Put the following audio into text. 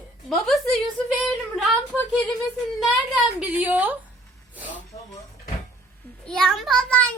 Babası Yusuf Evrim rampa kelimesini nereden biliyor? Rampa mı? Rampadan.